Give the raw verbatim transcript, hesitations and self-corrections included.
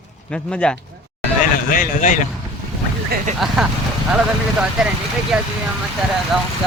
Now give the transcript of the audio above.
નથી મજા? લઈ લો, લઈ લો, લઈ લો. હાલો ફેમિલી, તો અત્યારે નીકળી ગયા છીએ. આમ અત્યારે જવાનું.